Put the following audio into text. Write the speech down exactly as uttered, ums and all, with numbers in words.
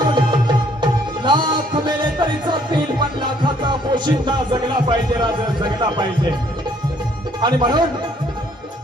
लाख मेले तरी चालतील, पण लाखाचा पोशिंदा जगला पाहिजे राजा, जगला पाहिजे. आणि म्हणून.